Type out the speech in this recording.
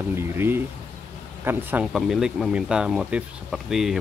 Sendiri kan sang pemilik meminta motif seperti.